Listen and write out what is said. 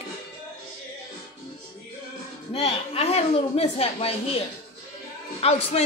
Now, I had a little mishap right here. I'll explain.